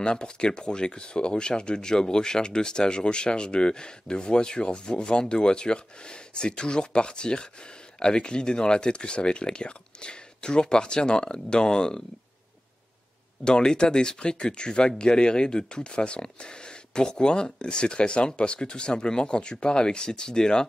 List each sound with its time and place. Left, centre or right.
0.0 s speech: left
13.4 s speech: left